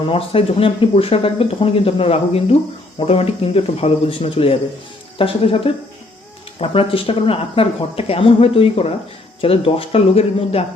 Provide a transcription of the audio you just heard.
North side যখনই আপনি পরিষ্কার রাখবেন তখনই কিন্তু আপনার রাহু কিন্তু অটোমেটিক কিন্তু একটা ভালো পজিশনে চলে যাবে। তার সাথে সাথে আপনারা চেষ্টা করবেন আপনার ঘরটাকে এমনভাবে তৈরি করা যাতে 10টা লোকের মধ্যে।